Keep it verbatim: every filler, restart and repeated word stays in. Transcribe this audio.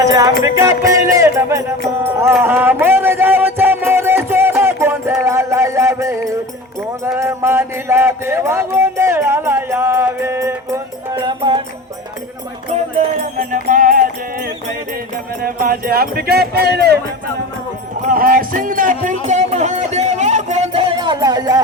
अंबिका पहिले नमन. आहा, मोरगावच्या मोरेश्वरा गोंधळाला यावे, गोंधळ मांडीला देवा. देवा गोंधळाला यावे, गोंधळ मान गोंधळ मन माझे, पहिले नमन माझे, अंबिका पहिले नमन. आहा, शिंगणापूरचा महादेवा गोंधळाला.